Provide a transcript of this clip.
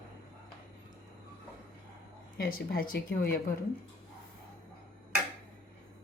ही अशी भाजी घेऊया भरून.